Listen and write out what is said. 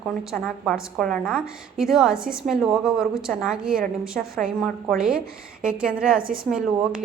ಚೆನ್ನಾಗಿ ಬಾಡಿಸ್ಕೊಳ್ಳೋಣ. ಇದು ಹಸಿ ಸ್ಮೆಲ್ ಹೋಗೋವರೆಗೂ ಚೆನ್ನಾಗಿ 2 ನಿಮಿಷ ಫ್ರೈ ಮಾಡ್ಕೊಳ್ಳಿ. ಏಕೆಂದರೆ ಹಸಿ ಸ್ಮೆಲ್ ಹೋಗಲಿ.